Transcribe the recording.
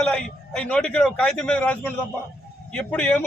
అవి నోటికి రావు, కాగితం మీద రాసుకుంటే తప్ప ఎప్పుడు ఏం.